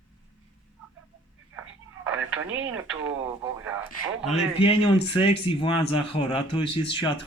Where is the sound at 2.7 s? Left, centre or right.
Centre.